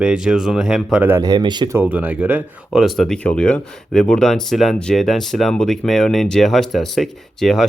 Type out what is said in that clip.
BC uzunluğu hem paralel hem eşit olduğuna göre orası da dik oluyor. Ve buradan çizilen C'den çizilen bu dikmeye örneğin CH dersek CH